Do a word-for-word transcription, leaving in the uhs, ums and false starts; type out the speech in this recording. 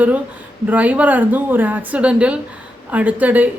ഒരു ഡ്രൈവറായിരുന്നു. ഒരു ആക്സിഡൻറ്റിൽ അടുത്തിടെ.